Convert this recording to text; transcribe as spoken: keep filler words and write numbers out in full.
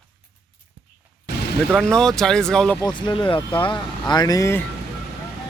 मित्रांनो, चाळीसगावला पोहोचलेलो आहे आता आणि.